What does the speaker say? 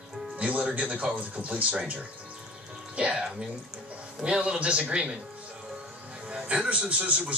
You let her get in the car with a complete stranger. Yeah, I mean, we had a little disagreement. Anderson says it was.